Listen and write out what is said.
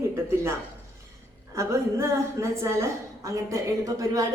കിട്ടത്തില്ല. അപ്പോൾ ഇന്ന് എന്ന് വെച്ചാൽ അങ്ങനത്തെ എളുപ്പ പരിപാടി.